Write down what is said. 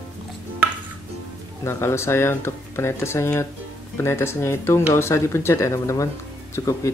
Nah, kalau saya untuk penetesannya itu nggak usah dipencet ya teman-teman, cukup.